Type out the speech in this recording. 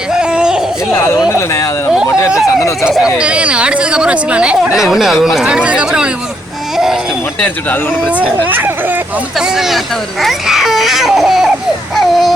இல்ல, அது ஒண்ணும் இல்லண்ணே. அது நம்ம மொட்டை எடுத்து சந்தனம் வச்சா சரியாயிடும். அடிச்சதுக்கு அப்புறம் வச்சுக்கலானே. ஒண்ணு, அது ஒண்ணு. அடிச்சதுக்கு அப்புறம் உனக்கு ஃபர்ஸ்ட் மொட்டை அடிச்சுட்டு அது ஒண்ணும் பிரச்சனை இல்லை. அமுத்த அமுத்த ரத்தம் வருது.